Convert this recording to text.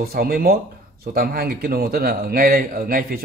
61, số 82 nghịch kim đồng hồ, tức là ở ngay đây, ở ngay phía.